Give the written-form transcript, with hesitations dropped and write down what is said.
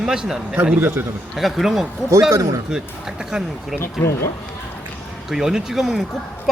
맛이 나는데. 잘 모르겠어요, 저는. 약간 그런 건 꽃빵 거기까지 몰라요. 그 딱딱한 그런 느낌. 그런 거야? 그 연유 찍어 먹는 꽃빵.